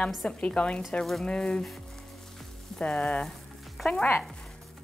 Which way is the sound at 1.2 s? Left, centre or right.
Centre.